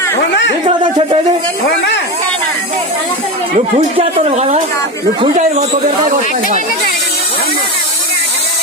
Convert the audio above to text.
నీకు కదా చెప్పేది. నువ్వు పూజ చేస్తావు కదా, నువ్వు పూజ అయిన కొబ్బరికాయ కొట్టాను.